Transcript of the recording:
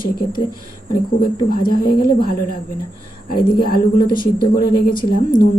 সেক্ষেত্রে মানে খুব একটু ভাজা হয়ে গেলে ভালো লাগবে না। আর এদিকে আলুগুলো তো সিদ্ধ করে রেখেছিলাম, নুন।